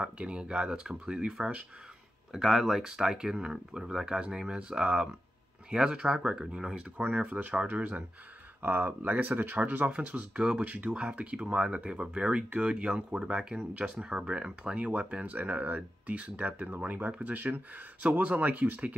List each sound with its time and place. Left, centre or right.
0.0 s speech: right
2.3 s speech: centre
7.0 s speech: right
8.6 s speech: right
15.3 s speech: right